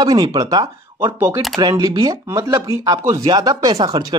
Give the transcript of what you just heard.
भी नहीं पड़ता और पॉकेट फ्रेंडली भी है, मतलब कि आपको ज्यादा पैसा खर्च।